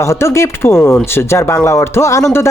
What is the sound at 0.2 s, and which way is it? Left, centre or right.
Speech, left.